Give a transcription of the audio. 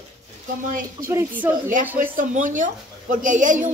¿Cómo es But it's so chiquitito? ¿Le has puesto moño? Porque ahí hay un